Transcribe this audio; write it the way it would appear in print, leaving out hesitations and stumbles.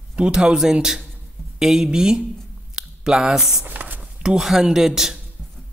2000 AB plus 200।